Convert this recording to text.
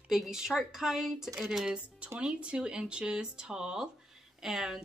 Baby Shark kite. It is 22 inches tall and